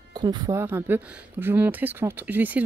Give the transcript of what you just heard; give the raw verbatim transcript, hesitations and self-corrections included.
Confort un peu. Donc je vais vous montrer ce qu'on je vais essayer de